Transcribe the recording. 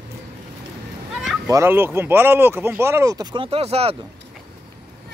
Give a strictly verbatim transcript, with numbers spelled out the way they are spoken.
Bora, Luca. Vambora, Luca. Vambora, Luca. Tá ficando atrasado.